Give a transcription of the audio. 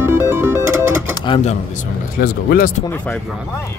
I'm done on this one, guys. Let's go. We lost 25 grand.